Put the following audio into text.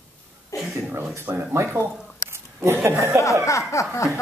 I didn't really explain that. Michael?